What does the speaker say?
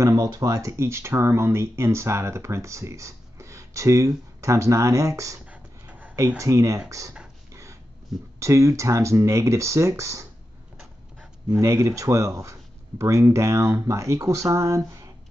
Going to multiply to each term on the inside of the parentheses. 2 times 9x, 18x. 2 times negative 6, negative 12. Bring down my equal sign.